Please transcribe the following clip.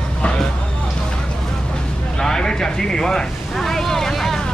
来，欲食鸡米我来。